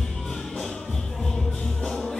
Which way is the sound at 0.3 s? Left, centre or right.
Centre.